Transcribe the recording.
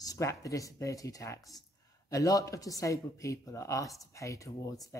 Scrap the disability tax. A lot of disabled people are asked to pay towards their